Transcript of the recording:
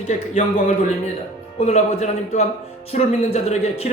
영광을 돌립니다. 오늘 아버지 하나님 또한 주를 믿는 자들에게 기름